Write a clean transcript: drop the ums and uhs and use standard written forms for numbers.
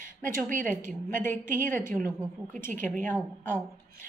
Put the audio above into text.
मैं चुप ही रहती हूँ, मैं देखती ही रहती हूँ लोगों को कि ठीक है भैया आओ आओ।